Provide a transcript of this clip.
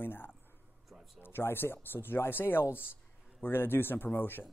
That? Drive sales. Drive sales. So to drive sales, we're going to do some promotion.